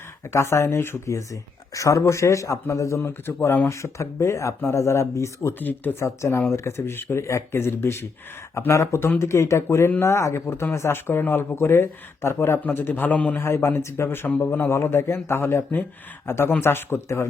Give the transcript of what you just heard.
কাঁচা এনেই শুকিয়েছি। সর্বশেষ আপনাদের জন্য কিছু পরামর্শ থাকবে। আপনারা যারা বীজ অতিরিক্ত চাচ্ছেন আমাদের কাছে, বিশেষ করে 1 কেজির বেশি, আপনারা প্রথম দিকে এটা করেন না। আগে প্রথমে চাষ করেন অল্প করে, তারপরে আপনার যদি ভালো মনে হয়, বাণিজ্যিকভাবে সম্ভাবনা ভালো দেখেন, তাহলে আপনি তখন চাষ করতে পারবেন।